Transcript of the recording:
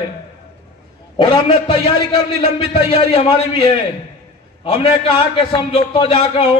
और हमने तैयारी कर ली, लंबी तैयारी हमारी भी है। हमने कहा कि समझौता जाकर हो।